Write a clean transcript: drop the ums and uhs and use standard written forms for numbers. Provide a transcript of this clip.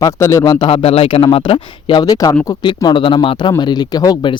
ಪಕ್ಕದಲ್ಲಿರುವಂತಹ bell ಐಕನ್ನ ಮಾತ್ರ ಯಾವುದೇ ಕಾರಣಕ್ಕೂ ಕ್ಲಿಕ್ ಮಾಡೋದನ್ನು ಮಾತ್ರ ಮರೀಲಿಕ್ಕೆ ಹೋಗಬೇಡಿ.